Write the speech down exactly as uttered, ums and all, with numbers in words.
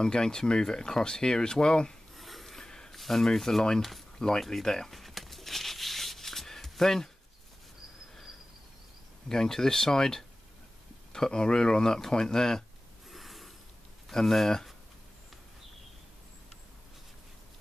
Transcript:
I'm going to move it across here as well and move the line lightly there. Then I'm going to this side, put my ruler on that point there and there.